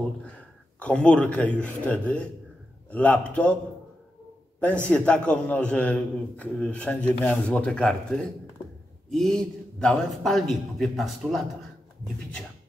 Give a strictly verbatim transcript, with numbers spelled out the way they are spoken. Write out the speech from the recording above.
Komórkę już wtedy, laptop, pensję taką, no, że wszędzie miałem złote karty i dałem w palnik po piętnastu latach nie picia.